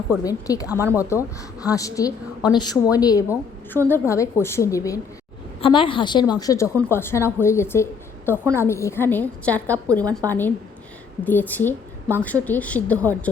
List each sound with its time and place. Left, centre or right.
0.3 s a woman's voice: centre
0.7 s speech: centre
1.6 s a woman's voice: centre
10.0 s speech: centre
10.2 s a woman's voice: centre